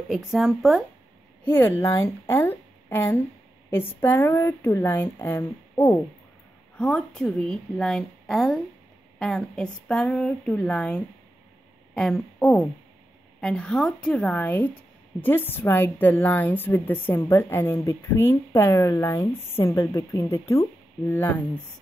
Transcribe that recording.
Example, here line LN is parallel to line MO. How to read line LN is parallel to line MO. And how to write? Just write the lines with the symbol and in between parallel lines symbol between the two lines.